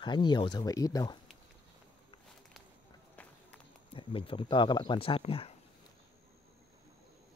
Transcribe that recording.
Khá nhiều rồi, phải ít đâu. Mình phóng to các bạn quan sát nhé.